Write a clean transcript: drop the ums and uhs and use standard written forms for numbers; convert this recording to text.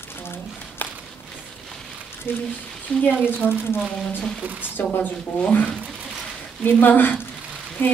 되게 신기하게 저한테만 오면 자꾸 짖어가지고 민망해요.